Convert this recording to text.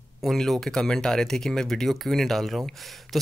उन लोगों के कमेंट आ रहे थे कि मैं वीडियो क्यों नहीं डाल रहा हूँ। तो।